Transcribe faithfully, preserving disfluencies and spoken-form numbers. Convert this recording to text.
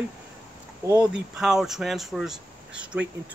All the power transfers straight into